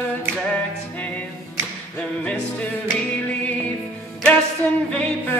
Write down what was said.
Exhale, the mystery leave, dust and vapor.